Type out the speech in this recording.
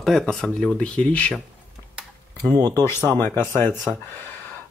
На самом деле его дохерища. Вот, то же самое касается